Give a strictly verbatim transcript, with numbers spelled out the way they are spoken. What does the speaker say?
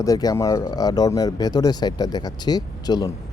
আপনাদেরকে আমার ডর্মের ভেতরের সাইডটা দেখাচ্ছি, চলুন।